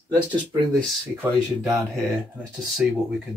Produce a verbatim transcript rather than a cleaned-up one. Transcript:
Let's just bring this equation down here and let's just see what we can